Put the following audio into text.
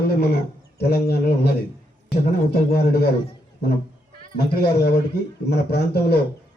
మన తెలంగాణలో ఉన్నది. ఉత్తమ్ కుమార్ రెడ్డి గారు మన మంత్రి గారు కాబట్టి మన ప్రాంతంలో.